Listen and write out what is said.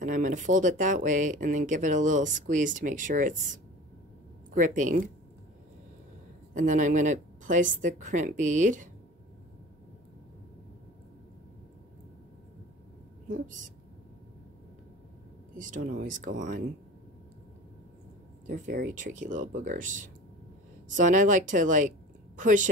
And I'm going to fold it that way and then give it a little squeeze to make sure it's gripping. And then I'm going to place the crimp bead. Oops. These don't always go on. They're very tricky little boogers. So, and I like to like push